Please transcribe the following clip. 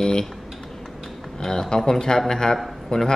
ความคมชัดนะครับ คุณภาพ